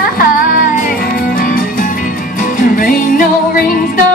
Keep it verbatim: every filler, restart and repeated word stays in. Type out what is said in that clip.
There ain't no rings, no.